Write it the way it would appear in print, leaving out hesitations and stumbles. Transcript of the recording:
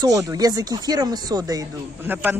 Соду. Я за кефиром и содой иду. На.